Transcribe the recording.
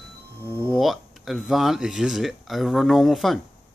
What advantage is it over a normal phone?